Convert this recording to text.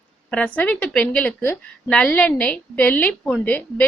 பிரசவித்த பெண்களுக்கு நல்லெண்ணெய், வெள்ளைப்பூண்டு,